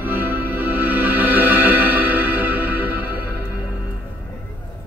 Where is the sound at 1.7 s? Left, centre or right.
Right.